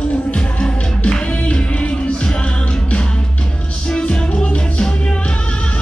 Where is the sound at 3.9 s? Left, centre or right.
Left.